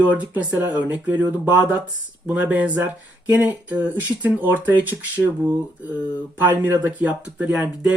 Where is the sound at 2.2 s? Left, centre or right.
Centre.